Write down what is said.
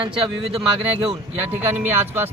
विविध मागण्या घेऊन या ठिकाणी मी आजपास.